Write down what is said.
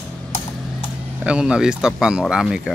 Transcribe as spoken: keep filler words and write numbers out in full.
Es una vista panorámica.